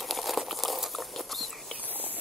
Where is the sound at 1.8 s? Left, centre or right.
Right.